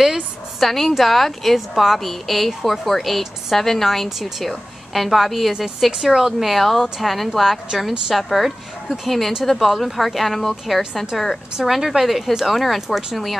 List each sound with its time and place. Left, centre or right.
0.0 s a woman's voice: centre
11.5 s a woman's voice: centre